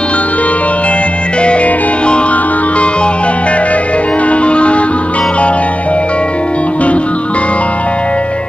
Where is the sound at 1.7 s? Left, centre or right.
Left.